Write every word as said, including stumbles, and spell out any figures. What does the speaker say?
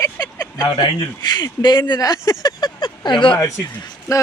నాకు డేంజర్. డేంజరా? హర్షిద్ది.